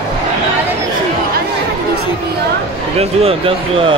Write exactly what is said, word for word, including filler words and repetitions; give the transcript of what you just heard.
I don't know, C P, I don't know how to do C P R. Just do a, just do a.